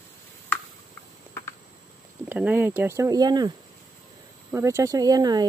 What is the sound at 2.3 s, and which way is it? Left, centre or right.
Speech, centre.